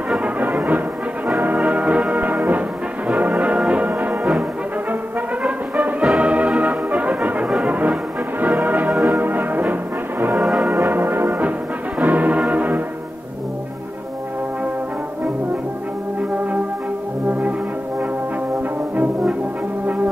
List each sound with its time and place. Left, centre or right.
0.1 s music: right
3.1 s brass instrument: right
5.4 s brass instrument: right
7.5 s music: right
12.0 s brass instrument: right
17.3 s brass instrument: right